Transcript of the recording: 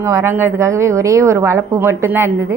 வராங்கிறதுக்காகவே ஒரே ஒரு வாழைப்பூ மட்டும்தான் இருந்தது.